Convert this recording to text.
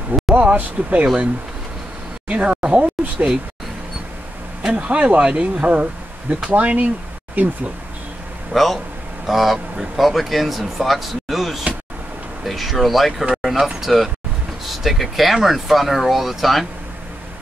loss to Palin in her home state and highlighting her declining influence. Well, Republicans and Fox News, they sure like her enough to stick a camera in front of her all the time.